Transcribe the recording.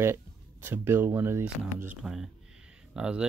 To build one of these. No, I'm just playing. I was there.